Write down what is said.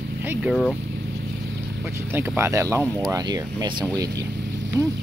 Hey girl, what you think about that lawnmower out here messing with you?